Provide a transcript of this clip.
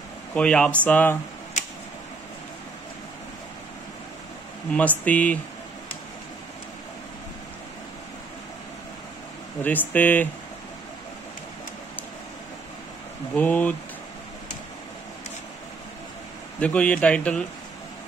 कोई आपसा, मस्ती, रिश्ते, भूत। देखो ये टाइटल।